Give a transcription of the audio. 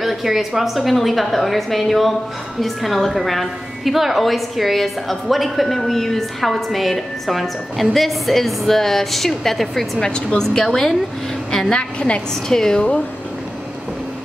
Really curious. We're also going to leave out the owner's manual and just kind of look around. People are always curious of what equipment we use, how it's made, so on and so forth. And this is the chute that the fruits and vegetables go in, and that connects to